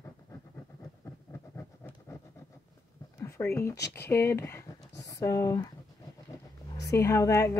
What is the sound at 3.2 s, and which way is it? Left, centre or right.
Speech, left.